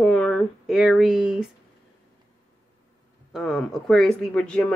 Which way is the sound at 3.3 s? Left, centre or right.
Centre.